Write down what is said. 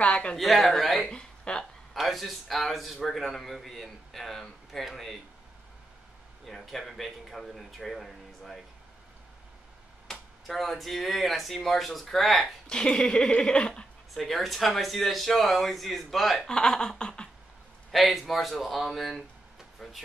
Crack on Yeah, right? Yeah. I was just working on a movie, and apparently, you know, Kevin Bacon comes in the trailer and he's like, turn on the TV and I see Marshall's crack. It's like every time I see that show, I only see his butt. Hey, it's Marshall Allman from